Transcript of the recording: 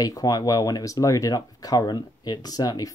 Quite well when it was loaded up with current. It certainly